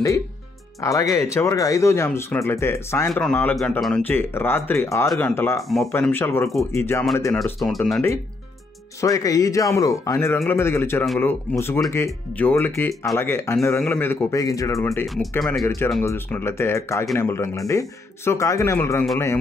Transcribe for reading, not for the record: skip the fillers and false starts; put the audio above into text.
అలాగే చివరిగా ఐదో జాము చూసుకున్నట్లయితే సాయంత్రం 4 గంటల నుంచి రాత్రి 6 గంటల 30 నిమిషాల వరకు ఈ జామ్ అనేది నడుస్తూ ఉంటుందండి. సో ఇక ఈ జాములు అన్ని రంగుల మీద గెలిచే రంగులు, ముసుగులకి, జోళ్ళకి, అలాగే అన్ని రంగుల మీదకి ఉపయోగించేటటువంటి ముఖ్యమైన గెలిచే రంగులు చూసుకున్నట్లయితే కాకినేమల రంగులండి. సో కాకినేమల రంగులను.